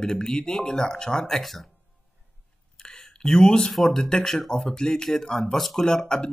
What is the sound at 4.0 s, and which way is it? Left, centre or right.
Speech, centre.